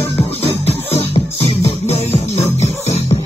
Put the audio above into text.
Будет туса, сегодня я напьюся.